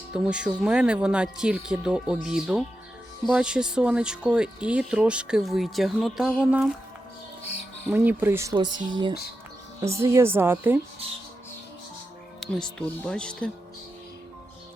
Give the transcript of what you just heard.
Тому що в мене вона тільки до обіду бачить сонечко і трошки витягнута вона. Мені прийшлось її зв'язати. Ось тут, бачите.